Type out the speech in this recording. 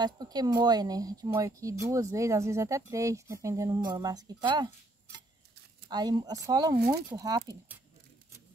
Mas porque moe, né? A gente moe aqui duas vezes, às vezes até três, dependendo do mormaço que tá. Aí assola muito rápido.